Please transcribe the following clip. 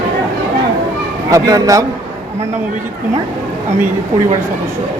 হ্যাঁ। আপনার নাম? আমার নাম অভিজিৎ কুমার, আমি পরিবারের সদস্য।